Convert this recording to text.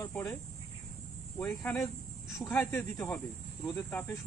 পরে ওইখানে শুকাইতে দিতে হবে, রোদের তাপে।